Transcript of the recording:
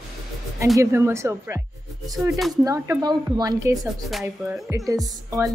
and give him a surprise. So it is not about 1K subscriber, it is all